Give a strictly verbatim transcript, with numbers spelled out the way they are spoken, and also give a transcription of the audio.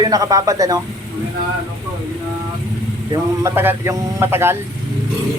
Yung nakababad ano? Yung na, ano ko, yung na Yung matagal, yung matagal.